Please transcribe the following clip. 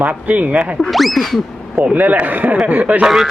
Marking ไง ผมเนี่ยแหละ ไม่ใช่พี่